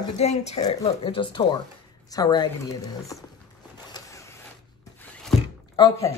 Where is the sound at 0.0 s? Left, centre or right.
Centre.